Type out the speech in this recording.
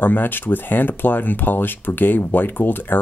are matched with hand-applied and polished Breguet white gold